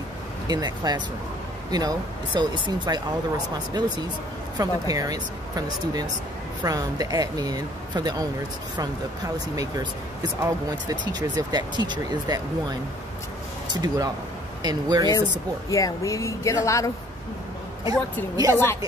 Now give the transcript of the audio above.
In that classroom, you know? So it seems like all the responsibilities from the parents, from the students, from the admin, from the owners, from the policymakers, is all going to the teacher as if that teacher is that one to do it all. And where is the support? Yeah, we get a lot of work to do. Yes, a lot.